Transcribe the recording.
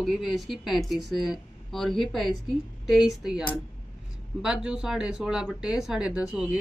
होगी वे इसकी 35 और हिप है इसकी 23 तैयार। बाजू 16.5 बटे 10.5 होगी।